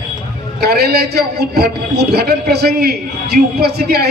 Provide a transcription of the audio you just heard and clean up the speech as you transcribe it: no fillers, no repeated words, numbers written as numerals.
कार्यालयाच्या उद्घाटन प्रसंगी जी उपस्थिती आहे.